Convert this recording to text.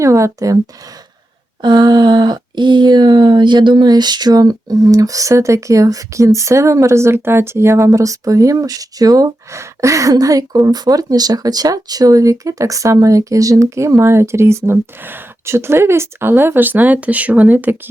І я думаю, що все-таки в кінцевому результаті я вам розповім, що найкомфортніше, хоча чоловіки, так само як і жінки, мають різну чутливість, але ви ж знаєте, що вони такі.